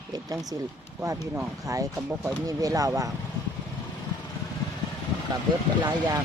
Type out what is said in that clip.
เฮ็ดจั่งซี้ว่าพี่น้องขายก็บ่ค่อยมีเวลาว่าง มันก็เบิดไปหลายอย่า